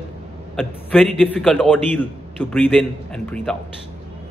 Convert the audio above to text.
A very difficult ordeal to breathe in and breathe out.